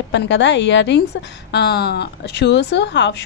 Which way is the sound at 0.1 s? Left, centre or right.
Left.